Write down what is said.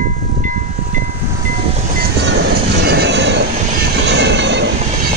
(no speech)